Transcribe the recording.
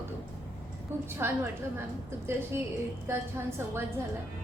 खूप छान वाटलं मॅम, तुमच्याशी इतका छान संवाद झाला.